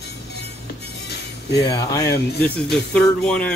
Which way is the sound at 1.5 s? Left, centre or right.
Centre.